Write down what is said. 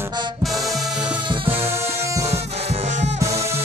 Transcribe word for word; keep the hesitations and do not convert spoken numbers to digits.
(no speech)